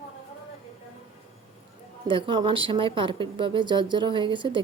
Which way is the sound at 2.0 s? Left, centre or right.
Right.